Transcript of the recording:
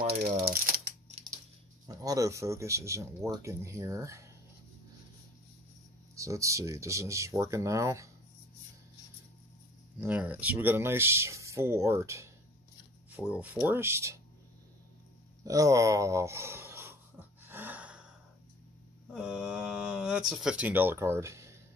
My autofocus isn't working here. So let's see, does this working now? Alright, so we got a nice full art foil forest. Oh, that's a $15 card.